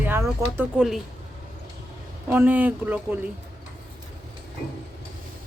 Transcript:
আরো কত কলি, অনেকগুলো কলি।